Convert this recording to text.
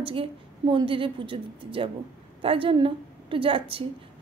আজকে মন্দিরে পুজো দিতে যাব, তাই জন্য একটু যাচ্ছি।